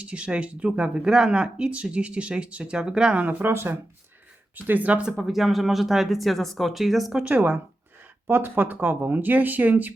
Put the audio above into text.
36 druga wygrana i 36 trzecia wygrana. No proszę. Przy tej zdrapce powiedziałam, że może ta edycja zaskoczy i zaskoczyła. Pod podkową 10,